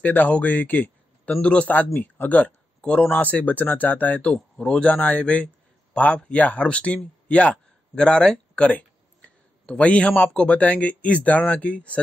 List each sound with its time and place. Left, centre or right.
0.0 s speech: left
1.3 s speech: left
2.0 s speech: left
2.8 s speech: centre
3.2 s speech: left
4.3 s speech: centre
4.9 s speech: left
8.6 s a sound: left
9.7 s speech: left